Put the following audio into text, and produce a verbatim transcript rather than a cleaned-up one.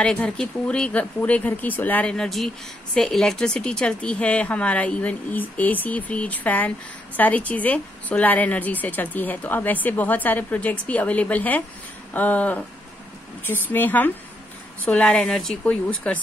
हमारे घर की पूरी पूरे घर की सोलार एनर्जी से इलेक्ट्रिसिटी चलती है। हमारा even A C, fridge, fan, सारी चीजें सोलार एनर्जी से चलती है। तो अब ऐसे बहुत सारे प्रोजेक्ट्स भी अवेलेबल है जिसमें हम सोलार एनर्जी को यूज कर।